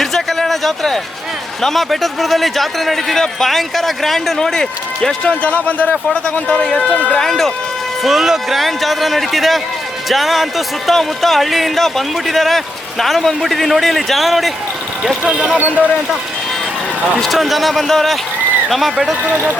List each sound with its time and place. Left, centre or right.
0.0 s a sound: centre
1.6 s speech: centre
5.4 s speech: left
6.3 s speech: centre
6.9 s speech: left
7.2 s speech: centre
8.0 s speech: centre
15.0 s speech: centre
15.5 s speech: right
17.2 s speech: centre
19.2 s speech: right